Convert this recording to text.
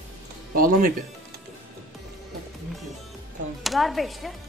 Bağlama ipi. Tamam. Ver beşli.